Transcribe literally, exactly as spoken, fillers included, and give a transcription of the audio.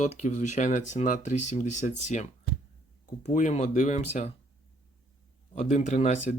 Звичайна ціна три сімдесят сім. Купуємо, дивимося. один тринадцять.